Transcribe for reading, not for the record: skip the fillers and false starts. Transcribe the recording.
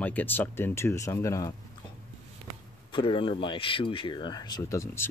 Might get sucked in too, so I'm gonna put it under my shoe here so it doesn't